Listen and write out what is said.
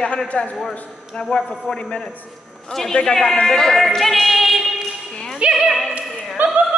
100 times worse. And I wore it for 40 minutes. I think I got navicular. Jenny! Here, here.